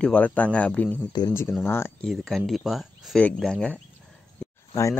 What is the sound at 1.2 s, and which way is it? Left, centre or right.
Speech, left.